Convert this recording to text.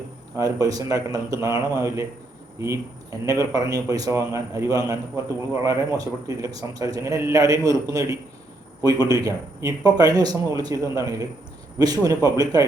ആരും പൈസ ഉണ്ടാക്കണ്ട, നിങ്ങൾക്ക് നാണമാവില്ലേ ഈ എന്നെ പറഞ്ഞ് പൈസ വാങ്ങാൻ, അരി വാങ്ങാൻ എന്നൊക്കെ പറഞ്ഞിട്ട് ഇവള് വളരെ മോശപ്പെട്ട രീതിയിലൊക്കെ സംസാരിച്ച് അങ്ങനെ എല്ലാവരെയും വെറുപ്പ് നേടി പോയിക്കൊണ്ടിരിക്കുകയാണ്. ഇപ്പോൾ കഴിഞ്ഞ ദിവസം ഇവള് ചെയ്തത് എന്താണെങ്കിൽ, വിഷുവിന് പബ്ലിക്കായിട്ട്.